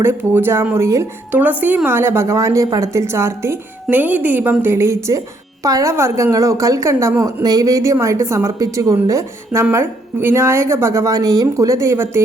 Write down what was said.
പൂജാമുറിയിൽ തുളസിമാല ഭഗവാന്റെ പടത്തിൽ ചാർത്തി നെയ് ദീപം തെളിയിച്ച് പഴവർഗ്ഗങ്ങളോ കൽക്കണ്ടമോ നൈവേദ്യമായിട്ട് സമർപ്പിച്ചുകൊണ്ട് നമ്മൾ വിനായക ഭഗവാനെയും കുലദൈവത്തെയും.